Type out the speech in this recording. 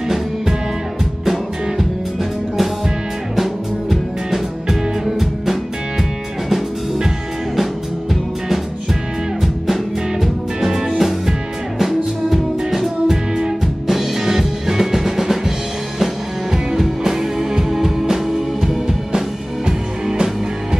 (no speech)